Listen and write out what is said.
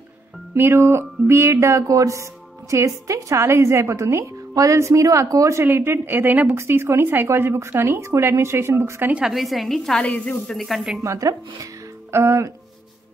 మీరు BEd course చేస్తే చాలా ఈజీ అయిపోతుంది. ఆర్ ఎల్స్ మీరు ఆ కోర్స్ రిలేటెడ్ ఏదైనా బుక్స్ తీసుకొని, సైకాలజీ బుక్స్ కానీ school administration books కానీ చదివేసేయండి, చాలా ఈజీ ఉంటుంది కంటెంట్ మాత్రం.